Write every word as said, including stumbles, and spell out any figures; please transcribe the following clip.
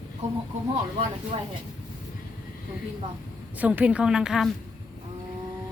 คมคมหอบหรือบ่นะคือว่าแท้ ส่งพินบ่ ส่งพินของนางคำ อ๋อ